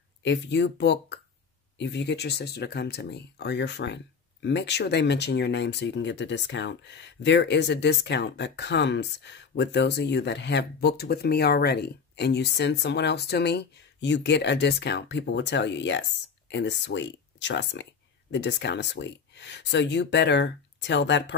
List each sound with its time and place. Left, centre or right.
0.2 s speech: left